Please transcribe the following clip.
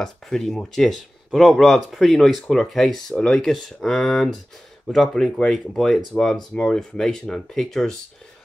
That's pretty much it. But overall, it's a pretty nice colour case. I like it, and we'll drop a link where you can buy it and so on, some more information and pictures.